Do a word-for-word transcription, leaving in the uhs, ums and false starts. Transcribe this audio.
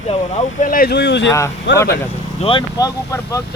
જવાનું. આવું પેલાય જોયું છે. હા, સો બરોબર. ટકા. જોઈને પગ ઉપર પગ.